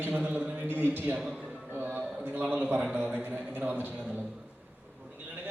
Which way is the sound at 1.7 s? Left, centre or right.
Right.